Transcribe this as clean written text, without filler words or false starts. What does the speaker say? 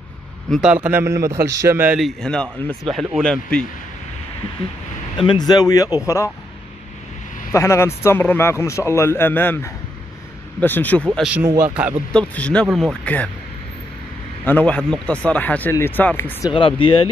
انطلقنا من المدخل الشمالي هنا المسبح الاولمبي من زاوية أخرى، فإحنا غنستمر معكم ان شاء الله للامام باش نشوفوا اشنو واقع بالضبط في جناب المركب. أنا واحد النقطة صراحة اللي ثارت الاستغراب ديالي.